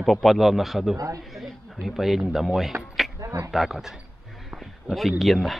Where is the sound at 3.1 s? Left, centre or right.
Right.